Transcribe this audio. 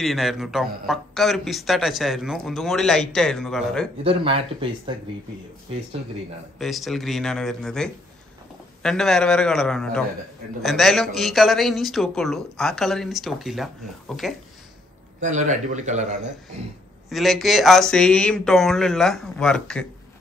Green ആയിരുന്നു കേട്ടോ. പക്ക ഒരു പിസ്ത ടച്ച് ആയിരുന്നു, ഒന്നും കൂടി ലൈറ്റ് ആയിരുന്നു കളറ്. ഇതൊരു മാറ്റ് പേസ്റ്റൽ ഗ്രീൻ ആണ്. പേസ്റ്റൽ ഗ്രീൻ ആണ് വരുന്നത്. രണ്ട് വേറെ വേറെ കളറാണ് കേട്ടോ. അതെ, രണ്ട്. എന്തായാലും ഈ കളറേ ഇനി സ്റ്റോക്ക് ഉള്ളൂ, ആ കളർ ഇനി സ്റ്റോക്ക് ഇല്ല. ഓക്കെ. നല്ലൊരു അടിപൊളി കളറാണ്. ഇതിലേക്ക് ആ സെയിം ടോണിലുള്ള വർക്ക്.